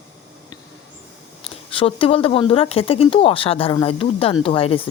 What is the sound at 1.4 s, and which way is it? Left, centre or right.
Speech, left.